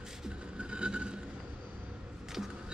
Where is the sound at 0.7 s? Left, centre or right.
Right.